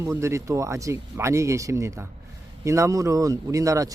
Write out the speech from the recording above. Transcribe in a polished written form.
분들이 또 아직 많이 계십니다. 이 나무는 우리나라